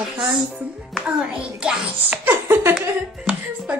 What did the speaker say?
Bakar mısın? Oh my gosh. Bak.